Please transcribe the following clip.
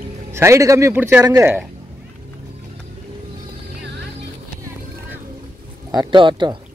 Side கம்பி பிடிச்சி இறங்கு. Atto Atto.